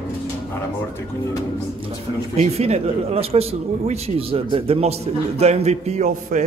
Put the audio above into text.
Alla morte, quindi non si E infine, last question, which is the MVP of